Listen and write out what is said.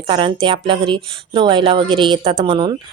कारण ते आपल्या घरी रोवायला वगैरे येतात म्हणून.